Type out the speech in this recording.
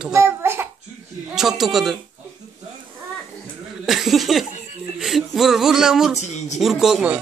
Tokat. Çak tokadı. Vur vur lan vur. Vur, korkma.